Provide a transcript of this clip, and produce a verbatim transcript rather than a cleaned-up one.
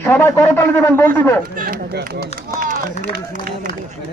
সবাই করতালি দেবেন, বল দিব।